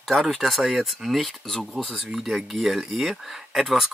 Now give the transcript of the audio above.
Dadurch, dass er jetzt nicht so groß ist wie der GLE, etwas